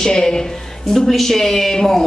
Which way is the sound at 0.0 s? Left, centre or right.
Centre.